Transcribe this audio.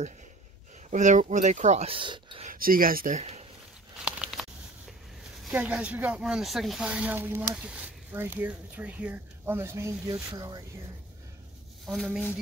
Over there where they cross. See you guys there. Okay, guys, we're on the second spot right now. We marked it right here. It's right here on this main deer trail right here. On the main deer.